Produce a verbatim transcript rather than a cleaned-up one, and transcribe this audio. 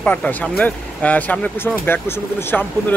পাটটা সামনের সামনের কুসুম, ব্যাক কুসুম কিন্তু সম্পূর্ণ।